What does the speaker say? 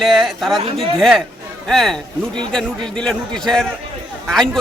তারা যদি দেয়, হ্যাঁ, নোটিশ দেয়, নোটিশ দিলে নোটিশের আইন।